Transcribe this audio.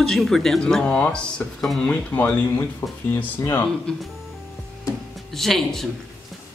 Pudim por dentro, né? Nossa, fica muito molinho, muito fofinho assim, ó. Gente,